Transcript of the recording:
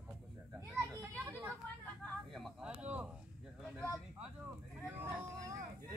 Fokus ya. Iya, makanya. Aduh. Ya, ulang dari sini. Aduh. Dari sini.